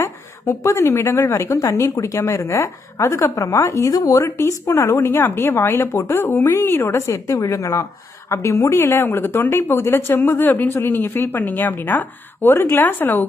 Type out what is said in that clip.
30 நிமிடங்கள் வரைக்கும் தண்ணீர் குடிக்காம இருங்க. அதுக்கப்புறமா இது 1 டீஸ்பூன் அளவு நீங்க அப்படியே வாயில போட்டு உமிழ்நீரோட சேர்த்து விழுங்கலாம். அப்படி முடியல, உங்களுக்கு தொண்டை பகுதியில் செம்முது அப்படின்னு சொல்லி நீங்க ஃபீல் பண்ணீங்க அப்படின்னா 1 கிளாஸ் அளவுக்கு.